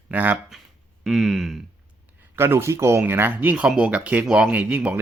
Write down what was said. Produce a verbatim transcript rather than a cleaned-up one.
นะครับ อืม ก็ดูขี้โกงอยู่นะ ยิ่ง combo กับ Cakewalk เนี่ยยิ่งบอก